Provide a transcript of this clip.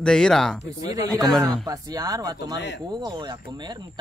De ir a, Pues sí, de ir comer. A pasear o a tomar un jugo o a comer un